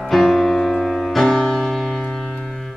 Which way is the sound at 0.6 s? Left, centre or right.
Centre.